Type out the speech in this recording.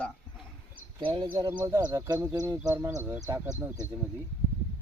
त्यावेळेस जरा मुलगा होता, कमी कमी प्रमाण होतं, ताकद नव्हती त्याच्यामध्ये.